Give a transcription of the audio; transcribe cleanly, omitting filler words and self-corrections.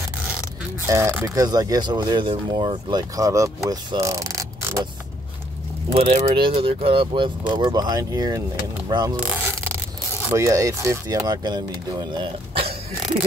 Because I guess over there they're more like caught up with whatever it is that they're caught up with, but we're behind here in Brownsville. But yeah, 850, I'm not gonna be doing that.